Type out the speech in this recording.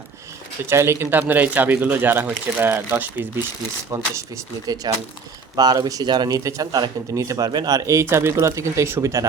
তো চাইলে কিন্তু আপনারা এই চাবিগুলো যারা হচ্ছে বা 10 piece, 20 piece, 50 piece নিতে চান বা আরও বেশি যারা নিতে চান তারা কিন্তু নিতে পারবেন। আর এই চাবিগুলোতে কিন্তু এই সুবিধাটা।